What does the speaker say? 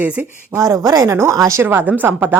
చేసి వారెవ్వరైనను ఆశీర్వాదం సంపద.